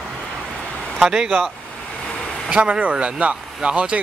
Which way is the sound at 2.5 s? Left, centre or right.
Right.